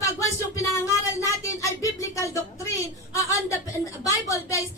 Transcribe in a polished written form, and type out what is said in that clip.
Pag once yung pinangangaral natin ay biblical doctrine on the Bible based,